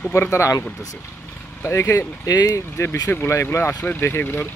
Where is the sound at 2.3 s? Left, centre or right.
Left.